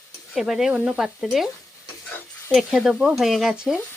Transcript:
এবারে অন্য পাত্রে রেখে দেবো, হয়ে গেছে।